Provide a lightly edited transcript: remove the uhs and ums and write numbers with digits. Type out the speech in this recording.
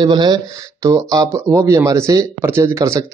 है, तो आप वो भी हमारे से परचेज कर सकते।